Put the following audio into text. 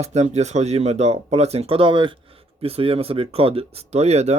Następnie schodzimy do poleceń kodowych, wpisujemy sobie kod 101.